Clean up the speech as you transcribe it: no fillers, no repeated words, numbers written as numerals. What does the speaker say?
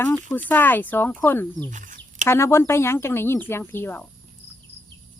งผู้ชายสองคน ค่ะนาบนไปหยังจังได้ยินเสียงผีเว้า